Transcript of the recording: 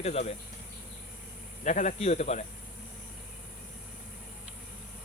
যাবে। দেখা যাক কি হতে পারে।